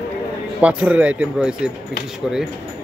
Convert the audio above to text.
পাথরের আইটেম রয়েছে বিশেষ করে।